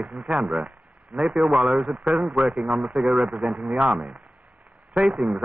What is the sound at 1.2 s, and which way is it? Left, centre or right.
A man's voice, centre.